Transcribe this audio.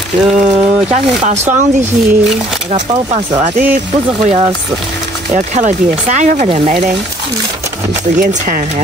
就家庭打爽这些，那个宝宝是吧？这谷子货要开了的，3月份才卖的，时间长还。